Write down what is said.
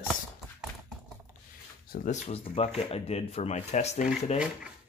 So this was the bucket I did for my testing today.